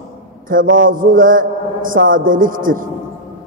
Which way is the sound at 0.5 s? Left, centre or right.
Right.